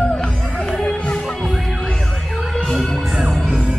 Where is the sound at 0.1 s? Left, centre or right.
Centre.